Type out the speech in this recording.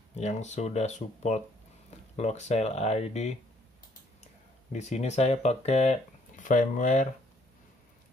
Yang sudah support Loxel ID. Di sini saya pakai firmware.